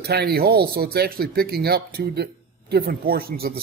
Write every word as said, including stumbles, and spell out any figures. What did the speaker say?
Tiny hole, so it's actually picking up two di- different portions of the